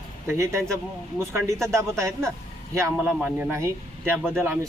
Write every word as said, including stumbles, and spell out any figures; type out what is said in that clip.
तर हे त्यांचं मुस्कांडी इथंच दाबत आहेत ना, हे आम्हाला मान्य नाही. त्याबद्दल आम्ही.